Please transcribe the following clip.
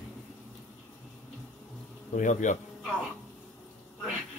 Let me help you up.